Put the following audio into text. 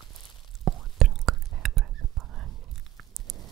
Утром, когда я просыпаюсь,